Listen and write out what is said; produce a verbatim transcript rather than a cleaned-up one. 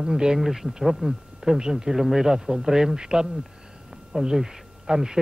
Die englischen Truppen fünfzehn Kilometer vor Bremen standen und sich anschickten.